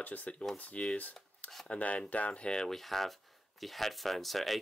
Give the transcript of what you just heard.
That you want to use. And then down here we have the headphones. So.